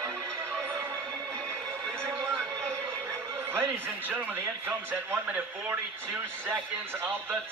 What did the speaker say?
Ladies and gentlemen, the end comes at 1 minute 42 seconds of the